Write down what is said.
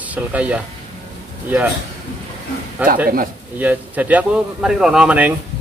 Kesel kaya. Iya. Capek, Mas. Iya, jadi aku mari rono maning.